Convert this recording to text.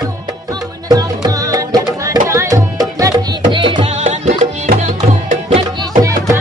امن امان ٿا چاهيون، نه ڪي جهيڙا نه ڪي جنگون، نه ڪي.